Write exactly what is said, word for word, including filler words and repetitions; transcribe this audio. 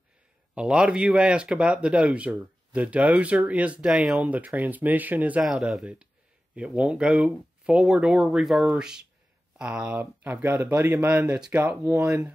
A lot of you ask about the dozer. The dozer is down. The transmission is out of it. It won't go forward or reverse. Uh, I've got a buddy of mine that's got one.